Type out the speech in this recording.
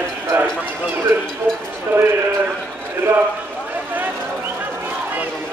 Dus komt weer de baan.